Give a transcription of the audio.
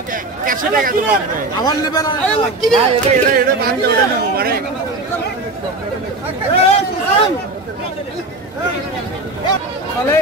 ক্যাশে টাকা দেবো। আমার নেবেন? এটা এটা বাদ দে, ওটা নেবো।